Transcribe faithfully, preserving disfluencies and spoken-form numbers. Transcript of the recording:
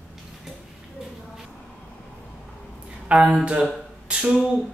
And uh, two.